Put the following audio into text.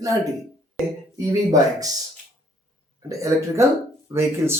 ఇలాంటివి. EV bikes అంటే electrical vehicles.